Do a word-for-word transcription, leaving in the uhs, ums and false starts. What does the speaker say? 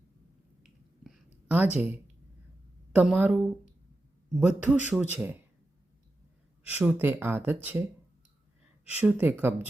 આજે તમારું બધું શું છે? શું તે આદત છે? શું તે કબજો?